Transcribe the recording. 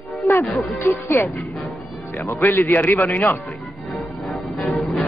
Ma voi chi siete? Siamo quelli di Arrivano i Nostri.